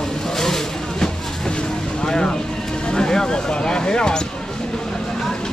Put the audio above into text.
来啊，来虾500，来虾来。